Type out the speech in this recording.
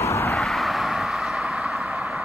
(no speech)